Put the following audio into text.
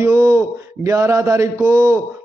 11 तारीख को।